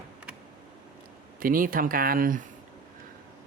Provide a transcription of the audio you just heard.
ทีนี้ทำการ